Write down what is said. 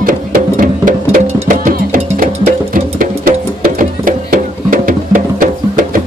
(no speech)